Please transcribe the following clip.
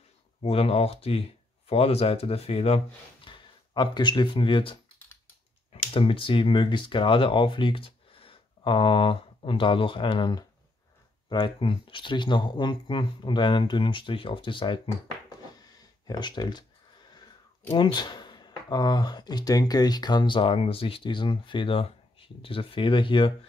wo dann auch die Vorderseite der Feder abgeschliffen wird, damit sie möglichst gerade aufliegt und dadurch einen breiten Strich nach unten und einen dünnen Strich auf die Seiten herstellt. Und ich denke, ich kann sagen, dass ich diese Feder hier